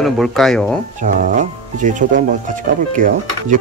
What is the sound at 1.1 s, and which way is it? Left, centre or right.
Speech, centre.